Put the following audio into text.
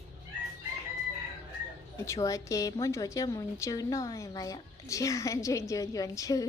Chúa chế muốn chúa chứ muốn chứ nói mà ạ, chứ chứ chứ chứ chứ.